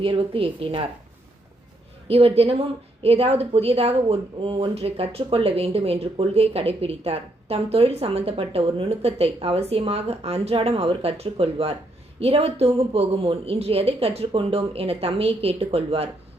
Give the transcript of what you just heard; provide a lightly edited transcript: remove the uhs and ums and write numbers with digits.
உயர்வுக்கு எட்டினார். இவர் தினமும் ஏதாவது புதியதாக ஒன்றை கற்றுக்கொள்ள வேண்டும் என்ற கொள்கையை கடைபிடித்தார். தம் தொழில் சம்பந்தப்பட்ட ஒரு நுணுக்கத்தை அவசியமாக அன்றாடம் அவர் கற்றுக்கொள்வார். இரவு தூங்கும் போகும் முன் இன்று எதை கற்றுக்கொண்டோம் என தம்மையே கேட்டுக்கொள்வார்.